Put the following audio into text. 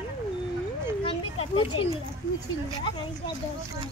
हम भी करते।